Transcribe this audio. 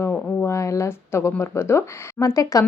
ಹೂವು ಎಲ್ಲ ತೊಗೊಂಬರ್ಬೋದು. ಮತ್ತು.